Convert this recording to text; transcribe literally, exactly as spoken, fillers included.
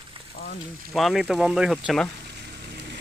পানি তো বন্ধই হচ্ছে না।